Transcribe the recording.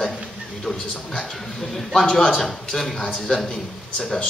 鱼肚里是什么感觉？换句话讲，这个女孩子认定这个。